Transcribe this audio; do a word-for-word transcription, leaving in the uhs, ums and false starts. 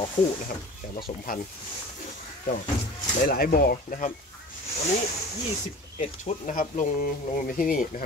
คู่นะครับการผสมพันธุ์ ก็ หลายๆบ่อนะครับ วันนี้ ยี่สิบเอ็ด ชุดนะครับ ลงลงไปที่นี่นะครับ